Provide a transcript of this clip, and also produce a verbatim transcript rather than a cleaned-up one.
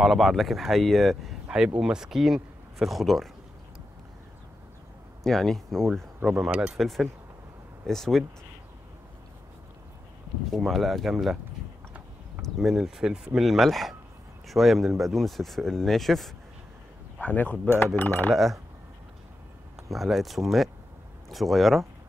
على بعض، لكن حي... هيبقوا ماسكين في الخضار. يعني نقول ربع معلقه فلفل أسود ومعلقة كاملة من الفلفل من الملح، شوية من البقدونس الف... الناشف. هناخد بقى بالمعلقه معلقه سماق صغيرة.